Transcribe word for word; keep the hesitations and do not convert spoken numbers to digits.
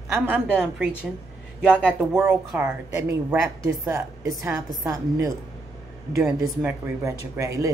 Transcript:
I'm, I'm done preaching. Y'all got the World card. That means wrap this up. It's time for something new during this Mercury retrograde. Listen.